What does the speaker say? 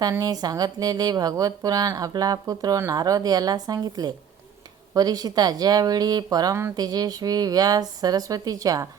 सांगितलेले भागवत पुराण आपला पुत्र नारद याला सांगितले. परीक्षिता, ज्यावेळी परम तेजस्वी व्यास सरस्वतीच्या.